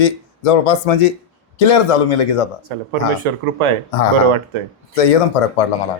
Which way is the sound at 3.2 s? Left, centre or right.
Right.